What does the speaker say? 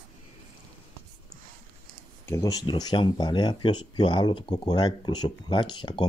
Και εδώ συντροφιά μου παρέα, ποιο άλλο το κοκοράκι κλωσοπουλάκι, ακόμα.